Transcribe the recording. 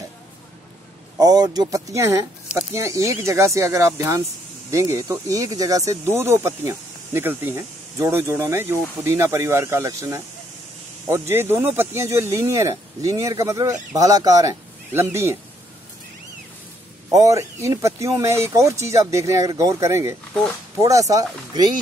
और जो पत्तियां हैं, पत्तियां एक जगह से अगर आप ध्यान देंगे तो एक जगह से दो दो पत्तियां निकलती हैं जोड़ों जोड़ों में, जो पुदीना परिवार का लक्षण है। और ये दोनों पत्तियां जो लीनियर हैं, लीनियर का मतलब भालाकार हैं, लंबी हैं। और इन पत्तियों में एक और चीज़ आप देख रहे हैं, अगर गौर करेंगे तो थोड़ा सा ग्रे।